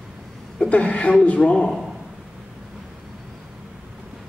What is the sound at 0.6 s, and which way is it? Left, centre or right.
A man's voice, left.